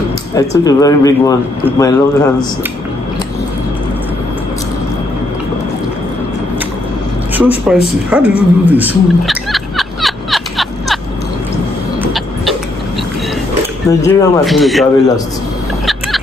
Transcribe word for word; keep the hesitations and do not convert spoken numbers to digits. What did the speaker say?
I took a very big one with my long hands. So spicy. How did you do this? Nigerian wife no dey carry last.